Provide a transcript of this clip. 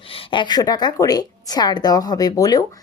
100 টাকা করে ছাড় দেওয়া হবে বলেও।